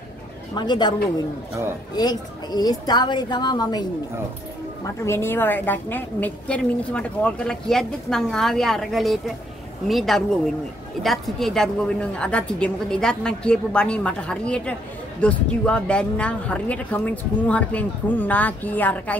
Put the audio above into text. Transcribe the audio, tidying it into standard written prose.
මගේ දරුවෝ වෙනුවෙන්. ඒ ස්ථාවරේ තමයි මම ඉන්නේ. මට වෙන ඒවා වැඩක් නෑ. මෙච්චර මිනිස්සු මට කෝල් කරලා කියද්දිත් මං ආවේ අරගලේට මේ දරුවෝ වෙනුවෙන්. එදත් හිටියේ දරුවෝ වෙනුවෙන්, අදත් හිටියේ. මොකද එදත් මං කියපු බණේ මට හරියට දොස් කිව්වා, බැන්නා, හරියට කමෙන්ට්ස් කුණු හarpෙන් කුණා කී අරකයි.